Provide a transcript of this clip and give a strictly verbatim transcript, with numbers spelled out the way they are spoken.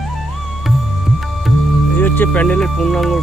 এই হচ্ছে প্যান্ডেলের পূর্ণাঙ্গ।